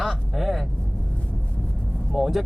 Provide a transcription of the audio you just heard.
예. 뭐 언제.